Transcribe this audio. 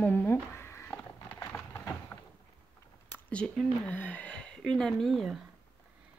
Moment, j'ai une amie.